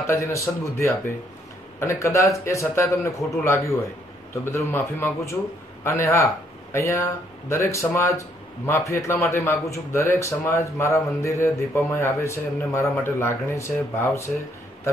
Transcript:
માતાજીને સદબુદ્ધિ આપે. અને કદાચ એ છતાંય તમને ખોટું લાગ્યું હોય તો બદલ હું માફી માગું છું. અને હા, અહીંયા દરેક સમાજ માફી એટલા માટે માગું છું કે દરેક સમાજ મારા મંદિરે દીપમય આવે છે, એમને મારા માટે લાગણી છે, ભાવ છે.